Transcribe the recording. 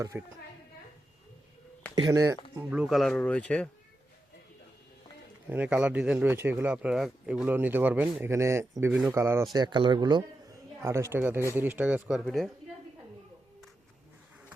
Fit. এখানে blue কালারও রয়েছে, এখানে কালার ডিজাইন রয়েছে, এগুলো আপনারা এগুলো নিতে পারবেন। এখানে বিভিন্ন কালার আছে, এক কালারগুলো 28 টাকা থেকে 30 টাকা স্কোয়ার ফিটে।